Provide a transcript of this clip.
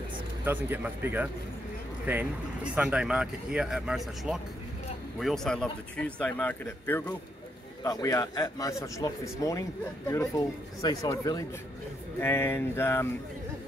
It doesn't get much bigger than the Sunday market here at Marsaxlokk. We also love the Tuesday market at Birgu, but we are at Marsaxlokk this morning. Beautiful seaside village, and